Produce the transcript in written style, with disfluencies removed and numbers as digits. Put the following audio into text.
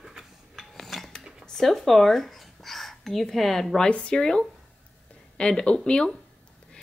So far, you've had rice cereal and oatmeal.